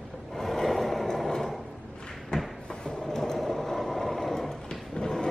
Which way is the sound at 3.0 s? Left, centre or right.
Centre.